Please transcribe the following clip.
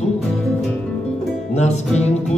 На спинку.